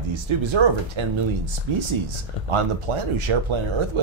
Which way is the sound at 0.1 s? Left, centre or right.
Right.